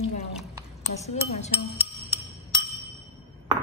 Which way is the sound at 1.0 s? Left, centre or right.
Left.